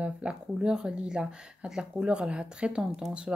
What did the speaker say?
la couleur lilas. هاد la couleur راها très tendance.